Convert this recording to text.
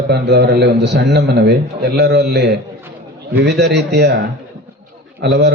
ಬಾಂಧವರಲ್ಲಿ ಒಂದು ಸಣ್ಣ ಮನವಿ, ಎಲ್ಲರೂ ಅಲ್ಲಿ ವಿವಿಧ ರೀತಿಯ ಹಲವಾರು.